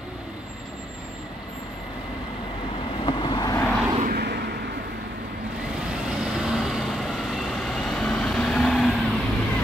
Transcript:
(no speech)